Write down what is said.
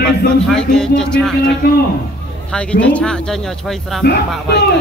បាទថៃគេចេះឆាកចេញ ថៃគេចេះឆាកចេញឆ្វេងស្ដាំបាក់វាយកែ។